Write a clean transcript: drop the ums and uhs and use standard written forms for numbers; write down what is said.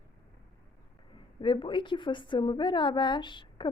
Ve bu iki fıstığımı beraber